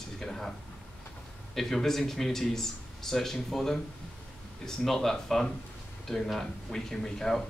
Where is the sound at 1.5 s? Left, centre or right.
Centre.